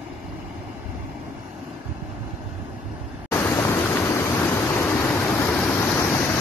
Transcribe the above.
(no speech)